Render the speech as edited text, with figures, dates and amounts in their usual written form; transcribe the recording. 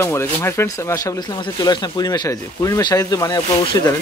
আসসালামু আলাইকুম। Hi friends, আমি আশরাফুল ইসলাম আছে, চলে আসলাম পূর্ণিমা সাইজে। পূর্ণিমা সাইজ মানে আপনারা অবশ্যই জানেন।